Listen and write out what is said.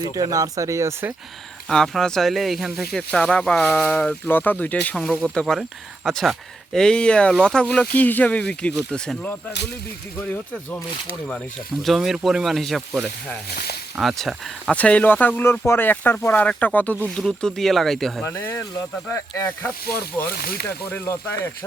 দুইটা নার্সারি আছে, আপনারা চাইলে এখান থেকে চারা বা লতা দুইটাই সংগ্রহ করতে পারেন। আচ্ছা, এই লতাগুলো কি হিসাবে বিক্রি করতেছেন? লতাগুলি বিক্রি করি হচ্ছে জমির পরিমাণ হিসাব করে। জমির পরিমাণ হিসাব করে। হ্যাঁ হ্যাঁ। আচ্ছা আচ্ছা, এই লতাগুলোর পর একটার পর আরেকটা কত দূর দূরত্ব দিয়ে লাগাইতে হয়? মানে লতাটা এক হাত পর পর দুইটা করে লতা একসাথে।